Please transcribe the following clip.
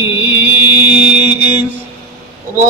إسرائيل.